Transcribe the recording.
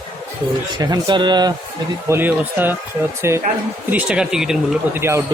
তো সেখানকার যদি বলি অবস্থা, সেটা হচ্ছে 30 টাকার টিকিটের মূল্য প্রতিটি আউটডোর।